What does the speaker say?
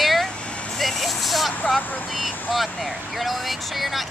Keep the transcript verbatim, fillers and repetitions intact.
Then it's not properly on there. You're gonna wanna make sure you're not